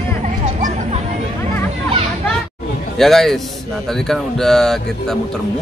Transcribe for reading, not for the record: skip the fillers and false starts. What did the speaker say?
Ya guys, nah tadi kan udah kita muter-muter.